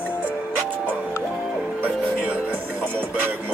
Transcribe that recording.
Yeah, I'm on bag.